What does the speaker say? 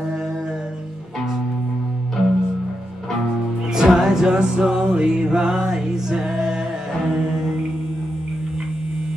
Tides are slowly rising.